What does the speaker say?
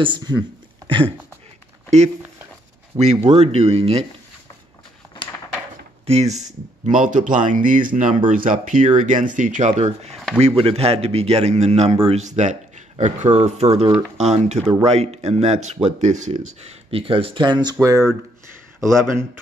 If we were doing it, multiplying these numbers up here against each other, we would have had to be getting the numbers that occur further on to the right, and that's what this is. Because 10 squared, 11,